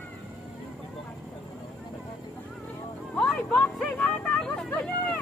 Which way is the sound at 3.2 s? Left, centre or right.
Centre.